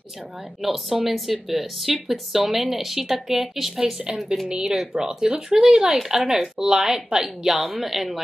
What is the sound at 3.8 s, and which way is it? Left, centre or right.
Speech, centre.